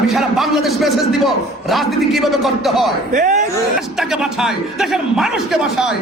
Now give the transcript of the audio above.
আমি সারা বাংলাদেশ মেসেজ দিব রাজনীতি কিভাবে করতে হয়, দেশটাকে বাঁচায়, দেশের মানুষকে বাঁচায়।